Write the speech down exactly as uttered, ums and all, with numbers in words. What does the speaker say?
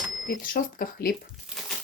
Від Шостка хліб.